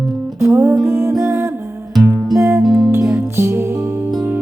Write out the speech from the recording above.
포근함을 느꼈지.